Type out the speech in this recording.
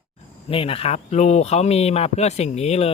นี่นะครับรูเขามีมาเพื่อสิ่งนี้เลย